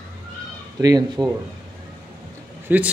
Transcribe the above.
3 and 4. Switch.